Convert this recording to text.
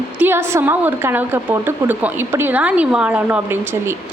வித்தியாசமாக ஒரு கணக்கை போட்டு கொடுக்கும். இப்படி தான் நீ வாழணும் அப்படின்னு சொல்லி.